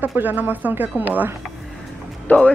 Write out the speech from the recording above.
Pues ya nomás tengo que acomodar todo.